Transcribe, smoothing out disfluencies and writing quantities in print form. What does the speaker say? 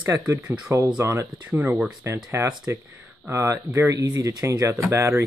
It's got good controls on it. The tuner works fantastic. Very easy to change out the battery.